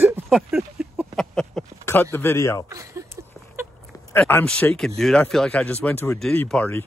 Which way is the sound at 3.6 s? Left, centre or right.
Centre.